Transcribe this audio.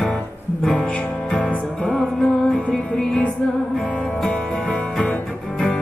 Ночь забавна, антрепризна.